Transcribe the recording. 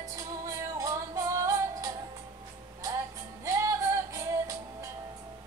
To me one more time. I can never get enough.